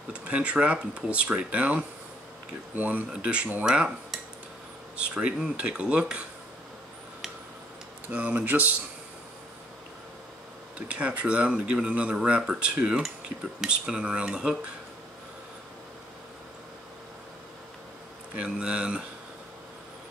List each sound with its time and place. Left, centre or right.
0.1 s speech: centre
4.9 s speech: centre
8.1 s speech: right
10.9 s speech: centre
18.3 s speech: centre